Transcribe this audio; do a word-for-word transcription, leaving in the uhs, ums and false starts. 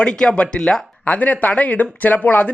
ഓടിക്കാൻ പറ്റില്ല, അതിനെ തടയിടും. ചിലപ്പോൾ അതിന്.